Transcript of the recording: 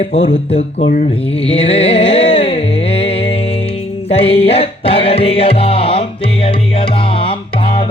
பொறுத்து கொள்வீரே. தைய தகதிகதாம் திகதிகதாம்.